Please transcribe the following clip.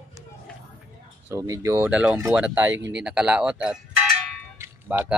So medyo 2 buwan na tayong hindi nakalaot at baka